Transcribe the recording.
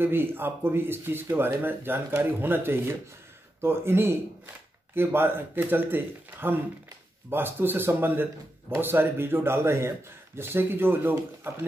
भी आपको भी इस चीज़ के बारे में जानकारी होना चाहिए। तो इन्हीं के चलते हम वास्तु से संबंधित बहुत सारे वीडियो डाल रहे हैं, जिससे कि जो लोग अपने।